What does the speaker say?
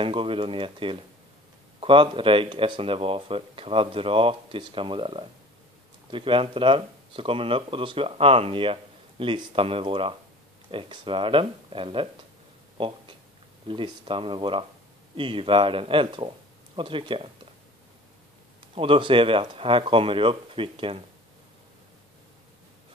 Går vi då ner till quadreg eftersom det var för kvadratiska modeller. Trycker vi enter där så kommer den upp och då ska vi ange lista med våra x-värden L1 och lista med våra y-värden L2 och trycker enter. Och då ser vi att här kommer det upp vilken.